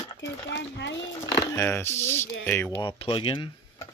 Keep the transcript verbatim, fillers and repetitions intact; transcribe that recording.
Has a wah plugin.